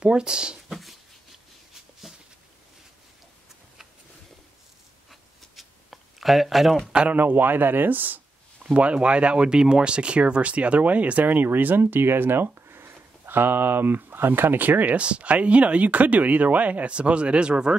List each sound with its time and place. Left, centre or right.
0.0 s speech: right
0.7 s dog: centre
5.6 s a sound: centre
7.1 s speech: right
8.7 s speech: right
15.0 s speech: right